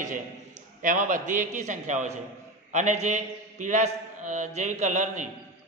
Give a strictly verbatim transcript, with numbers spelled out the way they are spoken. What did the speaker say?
છે એમાં બધી એકી સંખ્યાઓ છે અને જે પીળા જેવી કલરની.